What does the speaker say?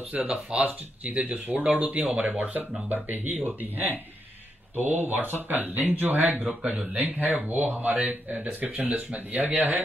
सबसे ज्यादा फास्ट चीजें जो सोल्ड आउट होती हैं वो हमारे व्हाट्सएप नंबर पे ही होती हैं। तो व्हाट्सएप का लिंक जो है, ग्रुप का जो लिंक है, वो हमारे डिस्क्रिप्शन लिस्ट में दिया गया है।